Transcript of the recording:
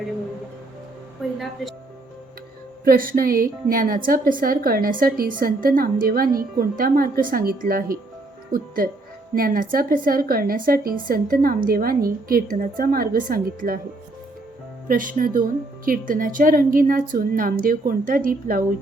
वळूया. पहिला प्रश्न. प्रश्न 1. ज्ञानाचा प्रसार करण्यासाठी संत नामदेवांनी कोणता मार्ग सांगितला आहे? उत्तर: ज्ञानाचा प्रसार करण्यासाठी संत नामदेवांनी कीर्तनाचा मार्ग सांगितला आहे. प्रश्न 2. कीर्तनाच्या रंगी नाचून नामदेव कोणता दीप लावू?